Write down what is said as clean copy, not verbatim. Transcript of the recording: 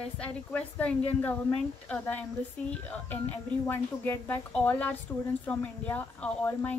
Yes, I request the Indian government, the embassy and everyone to get back all our students from India, all my